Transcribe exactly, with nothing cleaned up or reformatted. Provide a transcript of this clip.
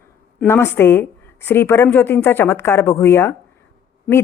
नमस्ते. श्री परमज्योतींचा चमत्कार बघूया. मी.